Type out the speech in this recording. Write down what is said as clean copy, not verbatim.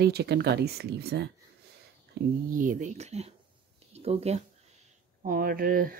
Chikankari sleeves हैं, ये देख लें, ठीक हो गया। और।